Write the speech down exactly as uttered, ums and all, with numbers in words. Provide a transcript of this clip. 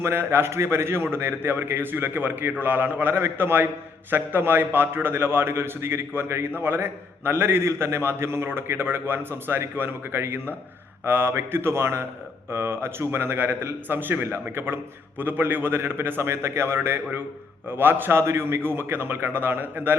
ഉമ്മന് രാഷ്ട്രീയ പരിചയമുണ്ട്. നേരത്തെ അവർ കെ എസ് യുയിലൊക്കെ വർക്ക് ചെയ്തിട്ടുള്ള ആളാണ്. വളരെ വ്യക്തമായും ശക്തമായും പാർട്ടിയുടെ നിലപാടുകൾ വിശദീകരിക്കുവാൻ കഴിയുന്ന, വളരെ നല്ല രീതിയിൽ തന്നെ മാധ്യമങ്ങളോടൊക്കെ ഇടപഴകുവാനും സംസാരിക്കുവാനും ഒക്കെ കഴിയുന്ന ആ, വ്യക്തിത്വമാണ് ആ, അച്ചു ഉമ്മൻ എന്ന കാര്യത്തിൽ സംശയമില്ല. മിക്കപ്പോഴും പുതുപ്പള്ളി ഉപതെരഞ്ഞെടുപ്പിന്റെ സമയത്തൊക്കെ അവരുടെ ഒരു വാക്ചാതുര്യവും മികവുമൊക്കെ നമ്മൾ കണ്ടതാണ്. എന്തായാലും.